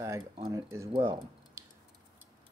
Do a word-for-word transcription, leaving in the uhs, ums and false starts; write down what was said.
Tag on it as well.